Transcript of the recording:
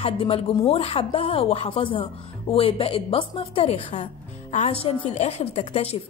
لحد ما الجمهور حبها وحفظها وبقت بصمة في تاريخها، عشان في الآخر تكتشف.